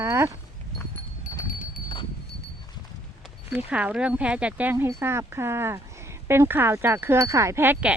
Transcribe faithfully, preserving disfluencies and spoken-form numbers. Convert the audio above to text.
มีข่าวเรื่องแพะจะแจ้งให้ทราบค่ะ เป็นข่าวจากเครือข่ายแพะแกะ